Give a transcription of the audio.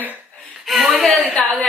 Muy meditable.